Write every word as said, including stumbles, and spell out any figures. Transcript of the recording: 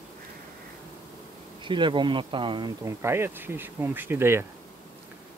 Și le vom nota într-un caiet și vom ști de ele.